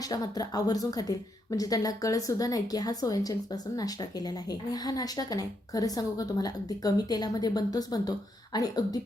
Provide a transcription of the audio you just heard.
नाश्ता मात्र आवर्जून खातील, म्हणजे त्यांना कळत सुद्धा नाही की हा सोया चंक्सपासून नाश्ता केलेला आहे. आणि हा नाश्ता का नाही, खरं सांगू का तुम्हाला, अगदी कमी तेलामध्ये बनतोच बनतो आणि अगदी.